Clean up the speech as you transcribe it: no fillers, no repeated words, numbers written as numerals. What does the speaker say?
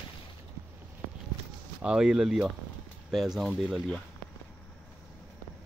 Olha ele ali, ó. O pezão dele ali, ó.